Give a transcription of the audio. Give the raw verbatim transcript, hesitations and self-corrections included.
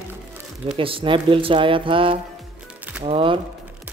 जो कि स्नैपडील से आया था। और।